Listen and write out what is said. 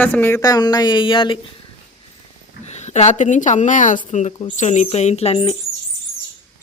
మిగతా ఉన్నాయి వెయ్యాలి. రాత్రి నుంచి అమ్మాయి వేస్తుంది కూర్చొని పెయింట్లన్నీ.